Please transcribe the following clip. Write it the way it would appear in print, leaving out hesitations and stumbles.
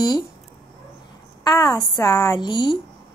Asali.